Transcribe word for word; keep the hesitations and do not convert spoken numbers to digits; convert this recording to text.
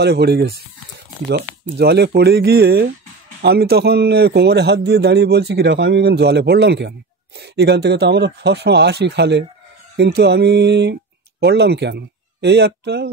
জলে পড়ে গেছি। জলে পড়ে গিয়ে আমি তখন কোমরে হাত দিয়ে দাঁড়িয়ে বলছি, কীরকম আমি এখানে জলে পড়লাম কেন? এখান থেকে তো আমরা সবসময় আসি খালে, কিন্তু আমি পড়লাম কেন? এই একটা।